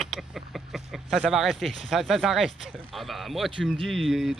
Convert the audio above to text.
Ça va rester, ça reste. Ah bah moi tu me dis.